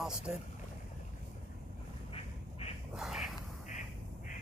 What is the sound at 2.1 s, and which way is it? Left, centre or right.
Duck, left.